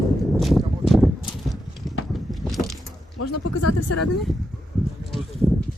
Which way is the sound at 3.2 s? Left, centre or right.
Left.